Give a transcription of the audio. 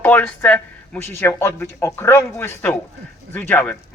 Polsce musi się odbyć okrągły stół z udziałem.